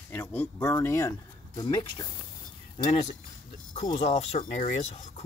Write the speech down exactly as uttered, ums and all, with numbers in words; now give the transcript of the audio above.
and it won't burn in the mixture. And then as it cools off certain areas,